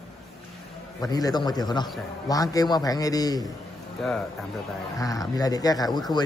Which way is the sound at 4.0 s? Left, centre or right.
Centre.